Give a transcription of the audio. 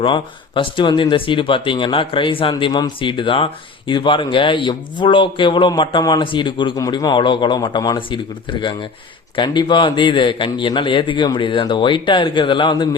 First வந்து இந்த seed பார்த்தீங்கன்னா கிரைசாந்திமம் சீடு தான். இது பாருங்க, எவ்வளோக்கு எவ்வளோ மட்டமான சீடு கொடுக்க முடியுமோ அவ்வளோக்கு அவ்வளோ மட்டமான சீடு கொடுத்துருக்காங்க. கண்டிப்பாக வந்து இதை என்னால் ஏற்றுக்கவே முடியுது. அந்த ஒயிட்டாக இருக்கிறதெல்லாம் வந்து